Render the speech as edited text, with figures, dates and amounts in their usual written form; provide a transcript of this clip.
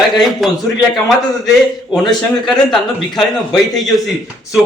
કઈ 500 રૂપિયા કમાતો હતો તે ઓનો સંગ કરે ને તારનો ભિખારીનો ભય થઈ ગયો છે.